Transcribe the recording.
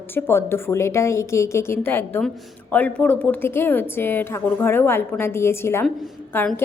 হচ্ছে পদ্ম ফুল। এটা এঁকে এঁকে কিন্তু একদম অল্পর ওপর থেকে হচ্ছে ঠাকুর ঘরেও আলপনা দিয়েছিলাম, কারণ কি।